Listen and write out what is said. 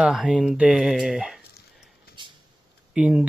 In the